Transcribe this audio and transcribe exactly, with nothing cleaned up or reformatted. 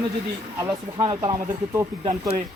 যদি আল্লাহ সুবহানাহু ওয়া তাআলা আমাদেরকে তৌফিক দান করে।